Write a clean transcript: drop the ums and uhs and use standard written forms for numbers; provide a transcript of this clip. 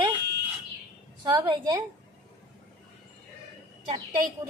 সব এই যে 4টেই 20।